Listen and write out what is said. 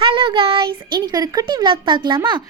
Hello guys, இன்னைக்கு ஒரு குட்டி vlog பார்க்கலாமா?